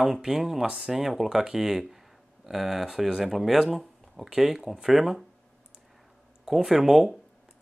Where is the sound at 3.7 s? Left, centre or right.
Centre.